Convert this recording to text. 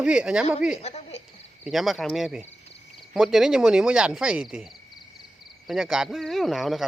พี่อันยังมาพี่ มาตั้งพี่ พี่ย้ำมาข้างแม่พี่ หมดอย่างนี้ยังมือนี้มาย่านไฟติ บรรยากาศหนาวหนาวนะครับ